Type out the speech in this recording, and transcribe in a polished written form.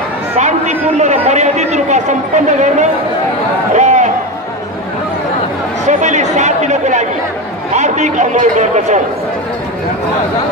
शान्तिपूर्ण र मर्यादित रूपमा सम्पन्न गर्न र सबैले साथ दिनको लागि हार्दिक अनुरोध गर्दछौँ।